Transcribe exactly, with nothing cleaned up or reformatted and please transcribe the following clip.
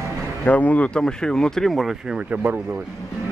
Я думаю, там еще и внутри можно что-нибудь оборудовать.